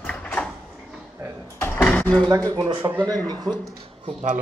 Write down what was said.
কীভাবে লাগবে কোনো শব্দ নেই, নিখুঁত, খুব ভালো।